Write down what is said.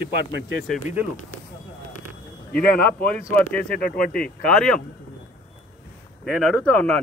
Department చేసే విధులు ఇదేనా? పోలీసు వారు చేసేటటువంటి కార్యం? నేను అడుగుతా ఉన్నాను.